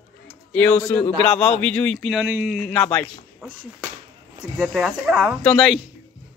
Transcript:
Eu gravar o vídeo empinando na bike. Oxi. Se quiser pegar, você grava. Então daí.